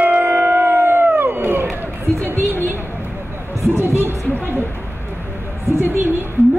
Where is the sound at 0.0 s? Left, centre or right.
Right.